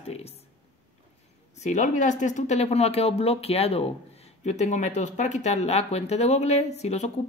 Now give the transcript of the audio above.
Si lo olvidaste, tu teléfono ha quedado bloqueado. Yo tengo métodos para quitar la cuenta de Google. Si los ocupas.